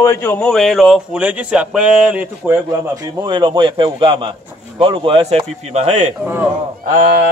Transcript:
We ji mu we lɔ fule jisia kpɛlɛ ti kɔɛ gula ma bi mu we lɔ mu yɛpɛ wu gama kɔlu gɔ SLPP ma he.